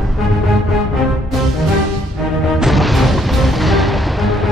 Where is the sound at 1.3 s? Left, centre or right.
Centre.